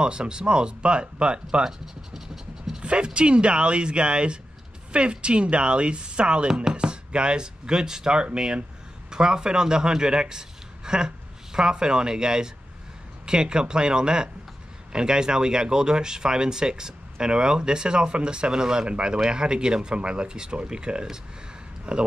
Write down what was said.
Some smalls, but $15, guys. $15, solidness. Guys, good start, man. Profit on the 100x. Profit on it, guys. Can't complain on that. And guys, now we got Gold Rush 5 and 6 in a row. This is all from the 7-Eleven, by the way. I had to get them from my lucky store because otherwise.